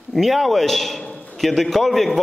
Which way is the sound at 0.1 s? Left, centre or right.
Centre.